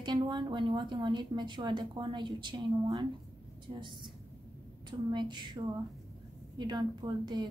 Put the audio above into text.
Second one, when you're working on it, make sure at the corner you chain one, just to make sure you don't pull the